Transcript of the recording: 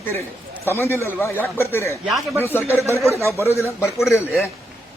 ಸಂಬಂಧ ಇಲ್ಲ ಅಲ್ವಾ? ಯಾಕೆ ಬರ್ತೀರಿ? ಯಾಕೆ ನೀವು ಸರ್ಕಾರಕ್ಕೆ ಬರ್ಕೊಡಿ, ನಾವು ಬರೋದಿಲ್ಲ ಅಂತ ಬರ್ಕೊಡ್ರಿ ಅಲ್ಲಿ.